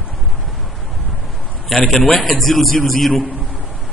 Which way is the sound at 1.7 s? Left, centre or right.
Centre.